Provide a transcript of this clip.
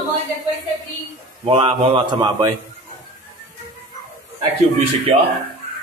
Depois você brinca. Vamos lá tomar banho. Aqui o bicho aqui, ó.